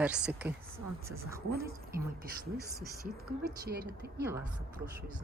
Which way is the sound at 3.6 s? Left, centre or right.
Right.